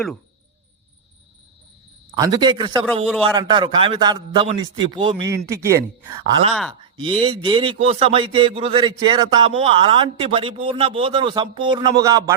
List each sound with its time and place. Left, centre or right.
2.1 s a man's voice: centre
6.5 s speech: centre
7.2 s a man's voice: centre